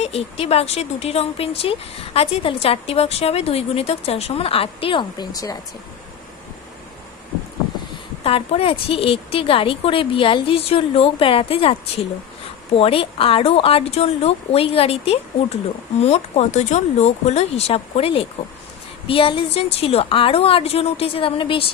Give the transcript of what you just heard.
একটি বাক্সে দুটি রং পেন্সিল আছে, তাহলে চারটি বাক্সে হবে 2 গুণিতক 4 সমান 8টি রং পেন্সিল আছে। তারপরে আছি, একটি গাড়ি করে 42 জন লোক বেড়াতে যাচ্ছিল, পরে আরও 8 জন লোক ওই গাড়িতে উঠল, মোট কতজন লোক হলো হিসাব করে লেখো। 42 জন ছিল, আরও 8 জন উঠেছে, তার মানে বেশি।